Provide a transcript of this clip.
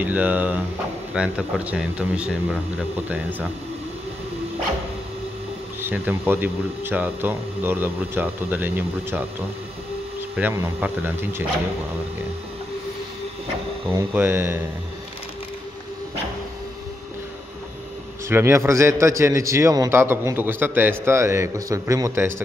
Il 30% mi sembra della potenza. Si sente un po' di bruciato, odore da bruciato, da legno bruciato. Speriamo non parte l'antincendio qua, perché comunque sulla mia frasetta CNC ho montato appunto questa testa e questo è il primo test.